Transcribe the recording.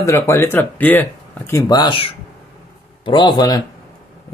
Com a letra P aqui embaixo. Prova, né?